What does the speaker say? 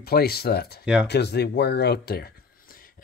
Replace that. Yeah. Because they wear out there.